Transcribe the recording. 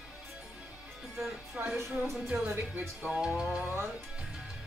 And then fry the shrooms until the liquid's gone.